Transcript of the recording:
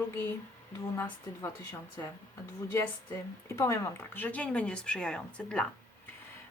2.12.2020 i powiem Wam tak, że dzień będzie sprzyjający dla